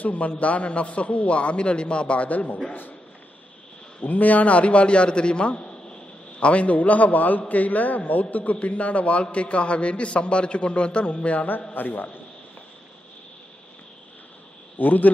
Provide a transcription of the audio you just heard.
மன் தான நஃப்ஸஹு வ அமில லிமா பஅதல் மவுத். உண்மையான அறிவாளி யார் தெரியுமா? அவன் இந்த உலக வாழ்க்கையில மௌத்துக்கு பின்னான வாழ்க்கைக்காக வேண்டி சம்பாரிச்சு கொண்டு வந்தான் உண்மையான அறிவாளி. உருது.